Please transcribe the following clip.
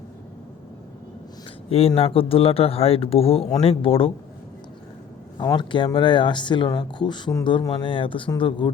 এই নাগরদোলাটার হাইট অনেক বড়, আমার ক্যামেরায় আসছিল না। খুব সুন্দর, মানে এত সুন্দর।